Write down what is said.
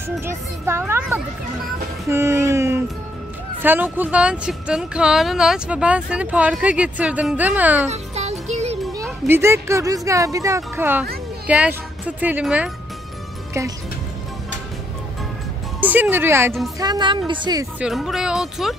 Düşüncesiz davranmadık mı? Sen okuldan çıktın, karnın aç ve ben seni parka getirdim, değil mi? Arkadaşlar gelin bir. Bir dakika Rüzgar, bir dakika. Gel, tut elimi. Gel. Şimdi Rüyacığım, senden bir şey istiyorum. Buraya otur.